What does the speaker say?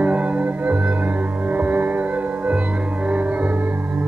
(no speech)